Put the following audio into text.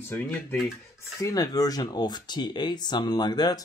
So you need the thinner version of T8, something like that.